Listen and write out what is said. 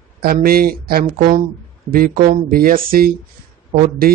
MA, MCom, BCom, BSc और D.